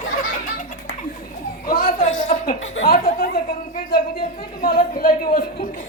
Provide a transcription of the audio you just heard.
असं असं तसं करून काही जगू देत नाही तुम्हाला तुला दिवस.